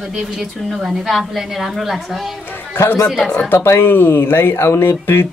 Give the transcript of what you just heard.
देवीले चुन्नु भनेको आफूलाई नै राम्रो लाग्छ। खासमा तपाईलाई आउने।